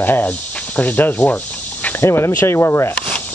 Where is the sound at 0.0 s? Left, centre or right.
Left.